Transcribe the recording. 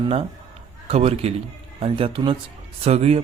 खबर केली आणि त्यातूनच सगळी.